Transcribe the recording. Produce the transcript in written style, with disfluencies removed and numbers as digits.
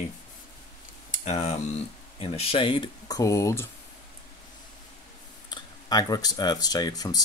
In a shade called Agrax Earthshade from